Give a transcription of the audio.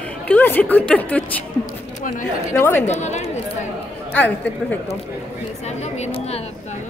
¿Qué voy a hacer con tanto chip? Bueno, este tiene Lo voy a vender. $5 de saldo. Ah, este es perfecto. De saldo viene un adaptador.